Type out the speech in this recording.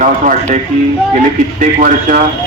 असं वाटतंय की गेले कित्येक वर्ष.